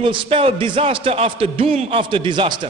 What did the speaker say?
Will spell disaster after doom after disaster.